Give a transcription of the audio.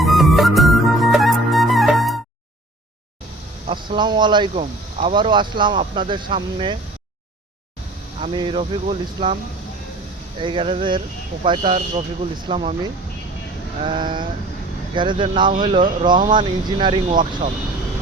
আসসালামু আলাইকুম, আবারও আসলাম আপনাদের সামনে। আমি রফিকুল ইসলাম, এই গ্যারেজের প্রোপাইটার রফিকুল ইসলাম। আমি গ্যারেজের নাম হলো রহমান ইঞ্জিনিয়ারিং ওয়ার্কশপ।